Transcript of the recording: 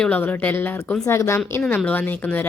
വ്ളോഗിലോട്ട് എല്ലാവർക്കും സ്വാഗതം. ഇന്ന് നമ്മൾ വന്നേക്കുന്ന ഒരു